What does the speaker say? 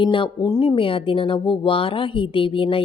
ಇನ್ನು ಹುಣ್ಣಿಮೆಯ ದಿನ ನಾವು ವಾರಾಹಿ ದೇವಿಯನ್ನು.